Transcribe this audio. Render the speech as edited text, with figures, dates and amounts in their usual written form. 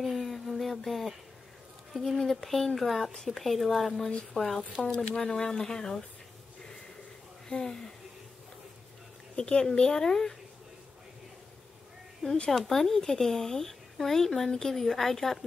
Yeah, a little bit. If you give me the pain drops you paid a lot of money for, I'll foam and run around the house. You getting better? You saw Bunny today, right? Mommy give you your eye drop.